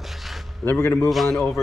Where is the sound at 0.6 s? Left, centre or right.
Left.